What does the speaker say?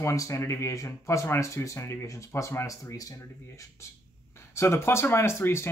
1 standard deviation, plus or minus 2 standard deviations, plus or minus 3 standard deviations. So the plus or minus 3